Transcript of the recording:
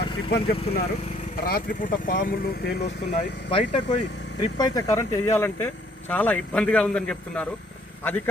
సిబ్బంది చెప్తున్నారు, రాత్రిపూట పాములు తేళ్ళు వస్తున్నాయి, బయటకు పోయి ట్రిప్ అయితే కరెంట్ వేయాలంటే చాలా ఇబ్బందిగా ఉందని చెప్తున్నారు.